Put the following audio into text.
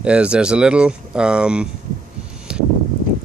Is there's a little